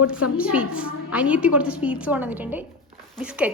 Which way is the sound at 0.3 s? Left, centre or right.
Centre.